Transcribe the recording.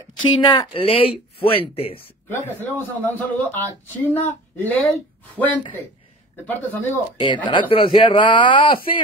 China Ley Fuentes. Claro que sí, le vamos a mandar un saludo a China Ley Fuentes. De parte de su amigo El Tarántula Sierra, sí.